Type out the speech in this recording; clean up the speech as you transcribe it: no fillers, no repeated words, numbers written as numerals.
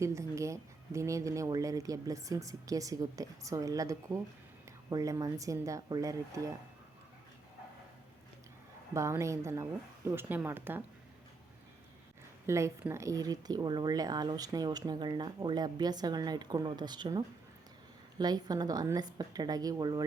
ಗೊತ್ತಿಲ್ಲದಂಗೆ ದಿನೇ ದಿನೇ ಒಳ್ಳೆ ರೀತಿಯ ಬ್ಲೆಸ್ಸಿಂಗ್ ಸಿಕ್ಕೇ ಸಿಗುತ್ತೆ. ಸೊ ಎಲ್ಲದಕ್ಕೂ ಒಳ್ಳೆ ಮನಸ್ಸಿಂದ, ಒಳ್ಳೆ ರೀತಿಯ ಭಾವನೆಯಿಂದ ನಾವು ಯೋಚನೆ ಮಾಡ್ತಾ ಲೈಫ್ನ ಈ ರೀತಿ ಒಳ್ಳೊಳ್ಳೆ ಆಲೋಚನೆ, ಯೋಚನೆಗಳನ್ನ, ಒಳ್ಳೆ ಅಭ್ಯಾಸಗಳನ್ನ ಇಟ್ಕೊಂಡು ಹೋದಷ್ಟು ಲೈಫ್ ಅನ್ನೋದು ಅನ್ಎಕ್ಸ್ಪೆಕ್ಟೆಡಾಗಿ ಒಳ್ಳೊಳ್ಳೆ.